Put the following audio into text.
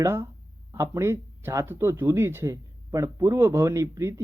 આપણી જાત તો જુદી છે, પણ પૂર્વભવની પ્રીતિ.